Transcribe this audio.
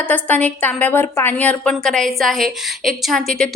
असताना एक तांब्याभर पाणी अर्पण करायचं आहे. एक छान तिथे.